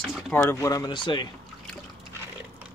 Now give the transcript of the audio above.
Part of what I'm going to say.